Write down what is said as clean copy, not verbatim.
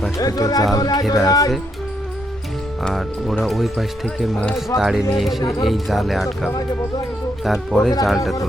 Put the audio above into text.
পাশটাতে জাল ঘেরা আছে, আর ওরা ওই পাশ থেকে মাছ তাড়িয়ে নিয়ে এসে এই জালে আটকাবে, তারপরে জালটা।